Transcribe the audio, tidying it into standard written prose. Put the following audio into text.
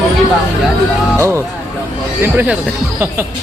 Oo. Siyempre, sir.